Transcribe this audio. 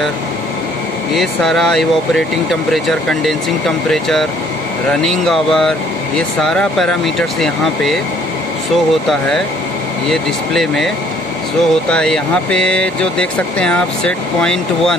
ये सारा evaporating temperature, condensing temperature, running hour, ये सारा पैरामीटर्स यहाँ पे शो होता है, ये डिस्प्ले में शो होता है। यहाँ पे जो देख सकते हैं आप सेट पॉइंट 1।